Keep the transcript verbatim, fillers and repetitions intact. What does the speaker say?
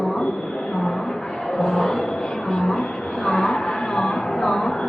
หอ หอ หอ หอ หอ หอ